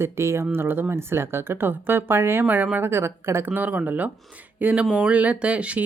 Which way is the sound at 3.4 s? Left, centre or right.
Right.